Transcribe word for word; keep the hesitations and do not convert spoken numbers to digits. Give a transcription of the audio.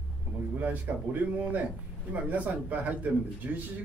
このぐらいしかボリュームをね、今皆さんいっぱい入ってるんで、じゅういちじ。